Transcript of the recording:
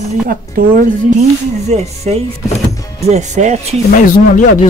14, 15, 16, 17, mais um ali, ó,